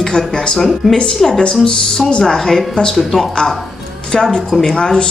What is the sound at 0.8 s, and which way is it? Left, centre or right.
Speech, centre.